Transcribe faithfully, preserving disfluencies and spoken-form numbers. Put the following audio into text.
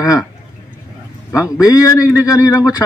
Bang beya ning ni rangko.